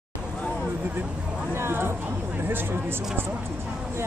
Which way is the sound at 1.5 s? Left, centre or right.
Right.